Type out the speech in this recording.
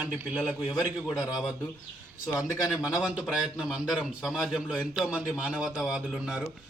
పిల్లలకు ఎవరికి కూడా రావద్దు. సో అందుకనే మన వంతు ప్రయత్నం అందరం, సమాజంలో ఎంతోమంది మానవతావాదులు ఉన్నారు.